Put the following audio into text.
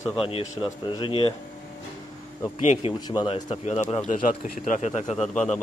Jeszcze na sprężynie. No pięknie utrzymana jest ta piła, naprawdę rzadko się trafia taka zadbana.